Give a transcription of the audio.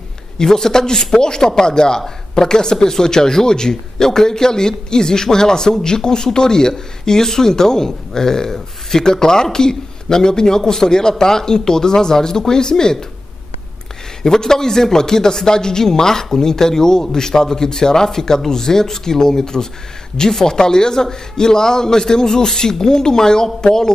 E você está disposto a pagar para que essa pessoa te ajude, eu creio que ali existe uma relação de consultoria. E isso, então, fica claro que, na minha opinião, a consultoria está em todas as áreas do conhecimento. Eu vou te dar um exemplo aqui da cidade de Marco, no interior do estado aqui do Ceará, fica a 200 quilômetros de Fortaleza, e lá nós temos o segundo maior polo